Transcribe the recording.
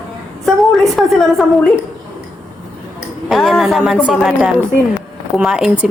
Sa muli, saan sila na sa muli? Sabi Ayan na naman si ko baka yung Madam. lusin. Kumain si